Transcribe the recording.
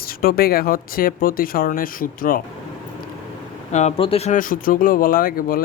Topic হচ্ছে প্রতিসরণের সূত্র। প্রতিসরণের সূত্রগুলো বলার আগে বলে